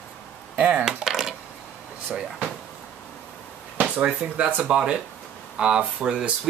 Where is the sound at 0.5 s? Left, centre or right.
Centre.